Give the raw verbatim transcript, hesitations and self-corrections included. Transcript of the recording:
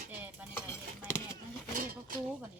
แต่บัดนี้ก็เฮ็ดไม้แม่นทั้งที่เฮ็ดประตูบัดนี้.